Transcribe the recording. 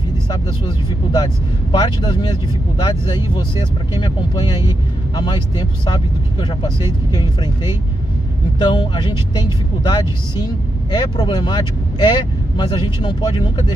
Vida e sabe das suas dificuldades. Parte das minhas dificuldades aí, vocês, para quem me acompanha aí há mais tempo, sabe do que eu já passei, do que eu enfrentei. Então, a gente tem dificuldade, sim, é problemático, mas a gente não pode nunca deixar